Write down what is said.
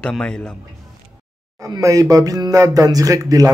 Tama elamu. Mayebabi nada en direct de la.